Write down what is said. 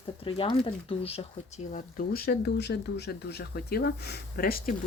Троянда дуже хотіла, дуже-дуже-дуже-дуже хотіла. Врешті.